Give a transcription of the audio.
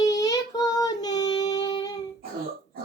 Ikune.